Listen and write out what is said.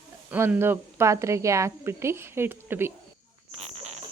ಒಂದು ಪಾತ್ರೆಗೆ ಹಾಕ್ಬಿಟ್ಟು ಇಟ್ವಿ.